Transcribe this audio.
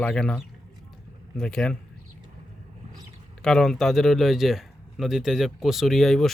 লাগে না। দেখেন, কারণ তাদের হইলো এই যে নদীতে যে কচুরি আইব।